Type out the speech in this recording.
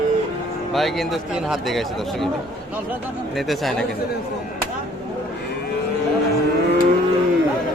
ভাই কিন্তু 3 হাত দেখাইছে দর্শক, এটা নিতে চায় না কিন্তু।